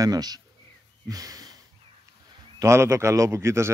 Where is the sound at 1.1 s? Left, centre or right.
Right.